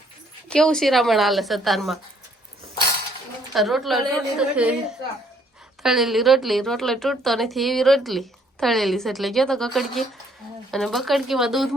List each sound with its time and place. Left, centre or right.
0.5 s speech: centre
3.5 s speech: centre
5.8 s speech: centre